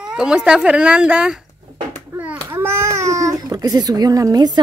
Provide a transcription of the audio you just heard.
¿Cómo está Fernanda? Mamá. ¿Por qué se subió en la mesa?